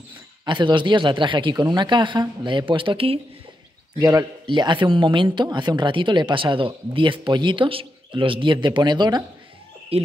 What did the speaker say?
Hace 2 días la traje aquí con una caja, la he puesto aquí. Y ahora hace un momento, hace un ratito, le he pasado 10 pollitos, los 10 de ponedora, y